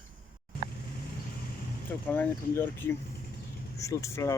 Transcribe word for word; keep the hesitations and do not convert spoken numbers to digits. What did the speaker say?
To kolejne pomidorki wśród.